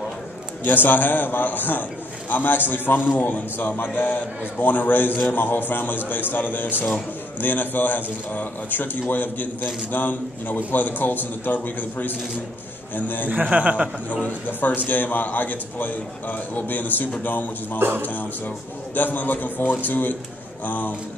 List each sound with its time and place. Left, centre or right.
0.7 s a man's voice: left
3.5 s a man's voice: left
13.3 s a man's voice: right
14.2 s a man's voice: left
17.7 s speech: right
18.0 s a man's voice: left